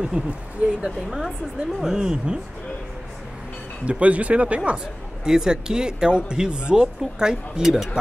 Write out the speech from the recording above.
E ainda tem massas, né, amor? Uhum. Depois disso ainda tem massa. Esse aqui é o risoto caipira, tá?